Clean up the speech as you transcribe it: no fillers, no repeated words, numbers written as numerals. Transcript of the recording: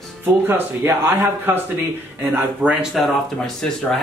Full custody. Yeah, I have custody, and I've branched that off to my sister. I